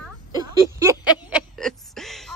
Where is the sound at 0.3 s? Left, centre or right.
Centre.